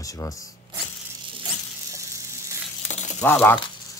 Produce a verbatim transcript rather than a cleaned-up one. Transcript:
します。わわ。